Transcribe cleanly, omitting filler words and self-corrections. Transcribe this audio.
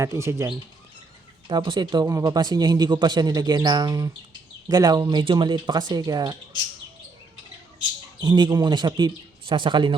Natin siya dyan. Tapos ito, kung mapapansin nyo, hindi ko pa siya nilagyan ng galaw. Medyo maliit pa kasi, kaya hindi ko muna siya sasakalin.